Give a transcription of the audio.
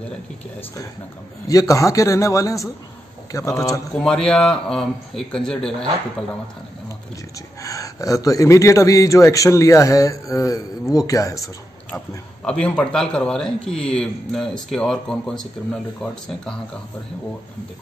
जा रहा है कि क्या इसका घटनाक्रम है। ये कहाँ के रहने वाले हैं सर, क्या पता चला? कुमारिया एक कंजर डेरा है पीपलरावां थाने में, वहाँ। जी जी। तो इमीडिएट अभी जो एक्शन लिया है वो क्या है सर आपने? अभी हम पड़ताल करवा रहे हैं कि इसके और कौन कौन से क्रिमिनल रिकॉर्ड्स हैं, कहाँ कहाँ पर हैं, वो हम देखो।